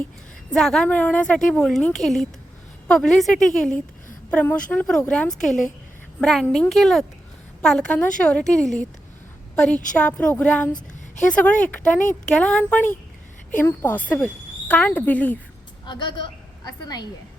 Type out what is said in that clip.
जागा मिळवण्यासाठी बोलणी केलीत, पब्लिसिटी केलीत, प्रमोशनल प्रोग्रॅम्स केले, ब्रँडिंग केलं, पालकांना शुअरिटी दिलीत, परीक्षा, प्रोग्राम्स, हे सगळं एकट्याने इतक्या लहानपणी? Impossible, can't believe. अगं अगं, असं नाही आहे.